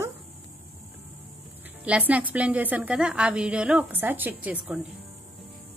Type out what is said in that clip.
Lesson explain చేశాను కదా, ఆ వీడియోలో ఒకసారి చెక్ చేసుకోండి.